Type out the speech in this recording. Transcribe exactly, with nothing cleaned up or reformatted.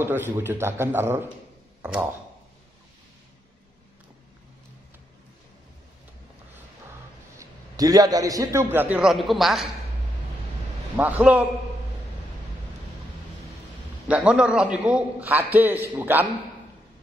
Terus diwujudaken roh. Dilihat dari situ berarti roh niku mah makhluk. Nek ngono roh niku hadis, bukan.